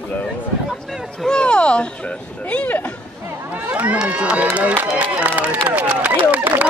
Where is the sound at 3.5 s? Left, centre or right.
Right.